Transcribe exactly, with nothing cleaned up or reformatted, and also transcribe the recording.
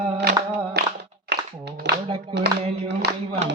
ഓടക്കുഴലുമായി.